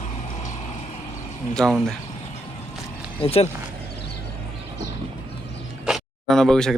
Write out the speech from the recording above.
जाऊन द्या. ए चल. मित्रांनो, बघू शकता.